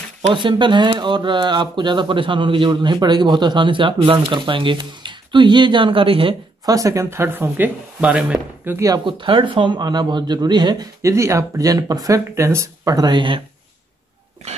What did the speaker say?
बहुत सिंपल है और आपको ज़्यादा परेशान होने की जरूरत नहीं पड़ेगी, बहुत आसानी से आप लर्न कर पाएंगे। तो ये जानकारी है first, second, third form के बारे में, क्योंकि आपको थर्ड फॉर्म आना बहुत ज़रूरी है यदि आप present perfect tense पढ़ रहे हैं।